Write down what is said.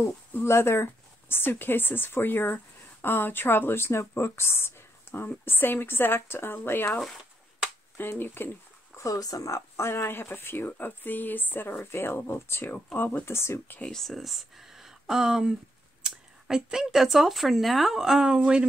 Leather suitcases for your traveler's notebooks. Same exact layout, and you can close them up. And I have a few of these that are available too, all with the suitcases. I think that's all for now. Wait a